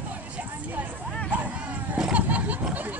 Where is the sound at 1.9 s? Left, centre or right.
Right.